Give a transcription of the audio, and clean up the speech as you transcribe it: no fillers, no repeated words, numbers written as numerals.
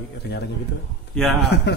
Renyah-renyah gitu. Ya.